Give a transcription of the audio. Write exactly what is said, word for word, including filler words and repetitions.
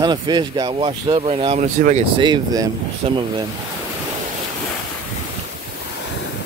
Ton of fish got washed up right now. I'm gonna see if I can save them, some of them.